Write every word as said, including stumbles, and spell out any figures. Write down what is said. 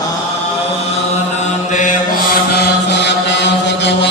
นังเทวานังสัจจังสุตว